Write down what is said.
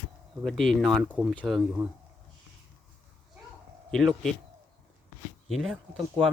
บัดดี้นอนคุมเชิงอยู่ กินลูกกิน กินแล้วไม่ต้องกลัว